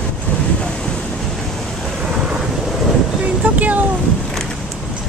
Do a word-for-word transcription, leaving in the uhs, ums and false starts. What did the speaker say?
We're in Tokyo.